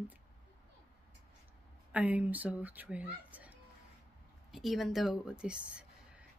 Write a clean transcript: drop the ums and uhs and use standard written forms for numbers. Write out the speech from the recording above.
I'm so thrilled. Even though this